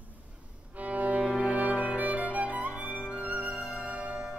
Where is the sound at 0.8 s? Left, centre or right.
Right.